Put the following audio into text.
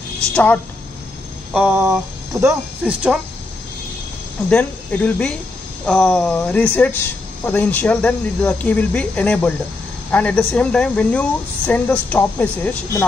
Start to the system, then it will be resets for the initial, then the key will be enabled. And at the same time, when you send the stop message, then